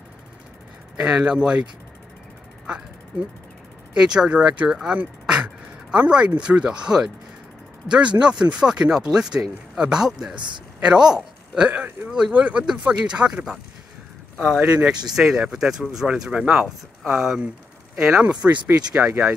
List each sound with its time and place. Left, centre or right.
0.9 s speech: centre
3.9 s speech: centre
17.1 s speech: centre
18.2 s speech: right